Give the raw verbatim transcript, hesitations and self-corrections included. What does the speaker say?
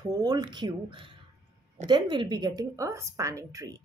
Whole queue, then we'll be getting a spanning tree.